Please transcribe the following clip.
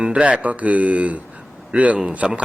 แรกก็คือ เรื่องสำคัญ